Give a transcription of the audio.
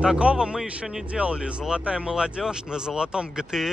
Такого мы еще не делали. Золотая молодежь на золотом GTR.